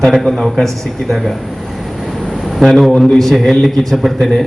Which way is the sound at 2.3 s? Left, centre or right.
Centre.